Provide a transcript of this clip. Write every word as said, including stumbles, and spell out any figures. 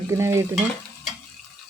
వీటిని.